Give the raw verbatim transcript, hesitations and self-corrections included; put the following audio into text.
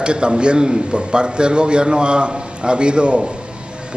Que también por parte del gobierno ha, ha habido.